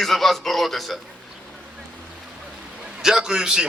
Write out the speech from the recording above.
За вас боротися. Дякую всім.